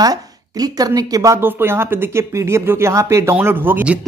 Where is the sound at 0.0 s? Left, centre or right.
Right.